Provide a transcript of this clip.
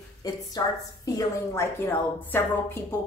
It starts feeling like, you know, several people